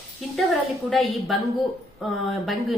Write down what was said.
ಇಂಥವರಲ್ಲಿ ಕೂಡ ಈ ಬಂಗು.